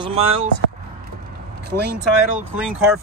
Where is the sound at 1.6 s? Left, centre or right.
Right.